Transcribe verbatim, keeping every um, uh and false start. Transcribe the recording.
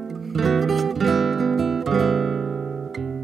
(no speech)